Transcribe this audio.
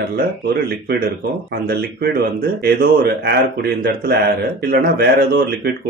ஒரு லிக்விட் இருக்கும். அந்த லிக்விட் வந்து ஏதோ ஒரு ஏர் கூடிய இந்த இடத்துல ஏர் இல்லைன்னா வேற ஏதோ ஒரு லிக்விட்.